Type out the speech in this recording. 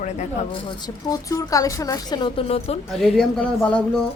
পরে দেখাবো হচ্ছে প্রচুর কালেকশন আসছে নতুন নতুন। আর রেডিয়াম কালার বালাগুলো।